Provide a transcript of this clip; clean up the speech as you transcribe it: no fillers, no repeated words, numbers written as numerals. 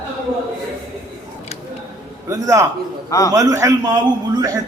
விளங்குதா? மலுஹல் மாவு முலுஹ.